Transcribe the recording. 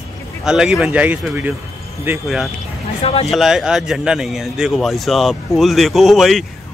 अलग ही बन जाएगी इसमें वीडियो। देखो यार आज झंडा नहीं है, देखो भाई साहब फूल देखो भाई।